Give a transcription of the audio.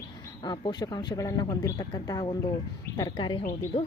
ಪೋಷಕಾಂಶಗಳನ್ನು ಹೊಂದಿರತಕ್ಕಂತಹ ಒಂದು ತರಕಾರಿ ಹೌದಿದು.